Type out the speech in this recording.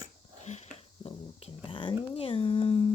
너무 웃긴다. 안녕.